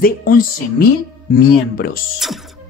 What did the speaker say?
De 11.000 miembros.